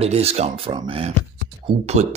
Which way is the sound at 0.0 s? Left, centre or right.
Right.